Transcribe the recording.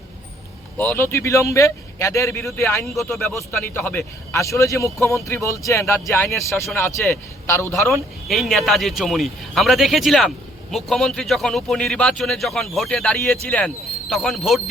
অনতিবিলম্বে এদের বিরুদ্ধে আইনগত ব্যবস্থা নিতে হবে। আসলে যে মুখ্যমন্ত্রী বলছেন রাজ্যে আইনের শাসন আছে, তার উদাহরণ এই নেতাজি চৌমুহনী। আমরা দেখেছিলাম মুখ্যমন্ত্রী যখন উপনির্বাচনে যখন ভোটে দাঁড়িয়েছিলেন, তখন ভোট।